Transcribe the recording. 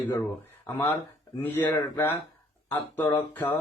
করব। আমার নিজের একটা আত্মরক্ষা।